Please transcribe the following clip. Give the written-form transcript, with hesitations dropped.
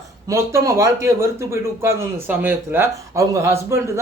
மொத்தமாக வாழ்க்கையை வெறுத்து போயிட்டு உட்கார்ந்து சமயத்தில் அவங்க ஹஸ்பண்டு தான்.